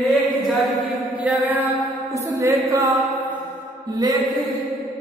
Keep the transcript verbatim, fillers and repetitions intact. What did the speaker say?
लेख जारी किया गया। उस लेख का लेख।